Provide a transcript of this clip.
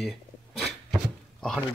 100.